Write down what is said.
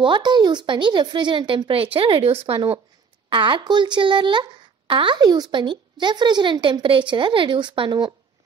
Water use பண்ணி refrigerant டெம்பரேச்சரை reduce பண்ணுவோம். ஏர் கூல் சில்லரில் ஏர் யூஸ் பண்ணி ரெஃப்ரிஜரண்ட் டெம்பரேச்சரை ரெடியூஸ் பண்ணுவோம்.